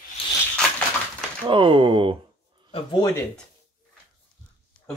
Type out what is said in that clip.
Oh. Avoided.